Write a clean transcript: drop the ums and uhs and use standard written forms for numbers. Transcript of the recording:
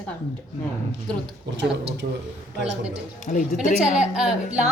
കാണാൻ പറ്റും ഗ്രോത്ത്. കുറച്ചുകൂടെ വളർന്നിട്ട്. അല്ല, ഇത് പിന്നെ ചില.